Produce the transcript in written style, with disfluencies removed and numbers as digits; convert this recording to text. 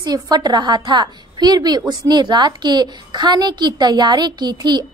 से फट रहा था, फिर भी उसने रात के खाने की तैयारी की थी।